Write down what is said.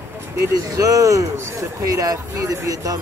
They deserve to pay that fee to be a dumb.